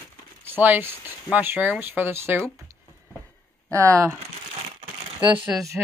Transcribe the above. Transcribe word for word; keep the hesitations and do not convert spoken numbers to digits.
Sliced mushrooms for the soup. Uh, this is